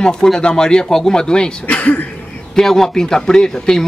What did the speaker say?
Folha da Maria com alguma doença? Tem alguma pinta preta? Tem